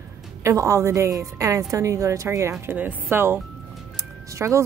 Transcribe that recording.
Of all the days, and I still need to go to Target after this. So, struggles.